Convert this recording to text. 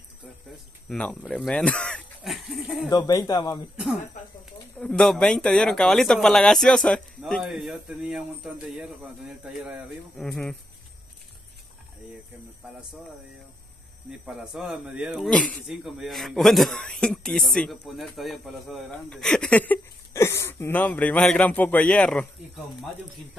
3 pesos. No, hombre, menos. 2.20, mami. 2.20 dieron cabalito para la gaseosa. No, y yo tenía un montón de hierro cuando tenía el taller ahí arriba. Ay, que para la soda, digo. Ni para la soda me dieron, 1.25 me dieron. 1.25. Tengo que poner todavía para la soda grande. No, hombre, y más el gran poco de hierro. Y con más de un quintal.